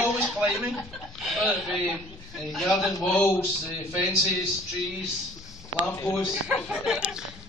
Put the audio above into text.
Always climbing, whether it be garden walls, fences, trees, lampposts.